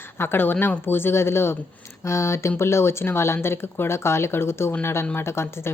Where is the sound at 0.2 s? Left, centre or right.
Left.